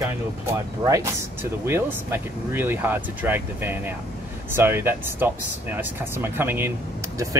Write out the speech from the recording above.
Going to apply brakes to the wheels, make it really hard to drag the van out. So that stops, you know, customer coming in, defeating.